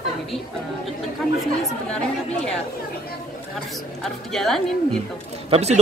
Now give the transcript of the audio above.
Jadi deg-degan sih sebenarnya, tapi ya harus dijalanin gitu. Tapi sih.